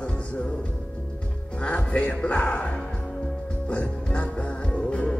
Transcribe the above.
So I pay in blood, but not by oath.